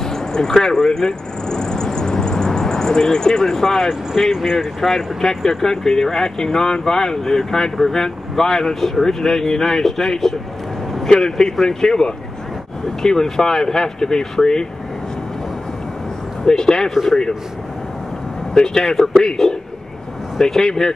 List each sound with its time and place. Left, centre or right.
0.0 s vehicle: centre
4.1 s speech: centre
16.4 s speech: centre
16.9 s speech: centre
18.5 s speech: centre